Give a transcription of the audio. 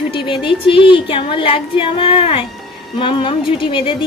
ঝুটি বেঁধেছি, কেমন লাগছে আমায়? মাম্মাম ঝুটি বেঁধে।